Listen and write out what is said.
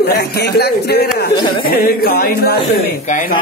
Cake లాగుతున్నావేరా? Coin మాత్రమే. Coin.